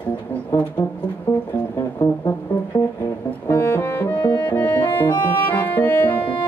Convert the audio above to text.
(no speech)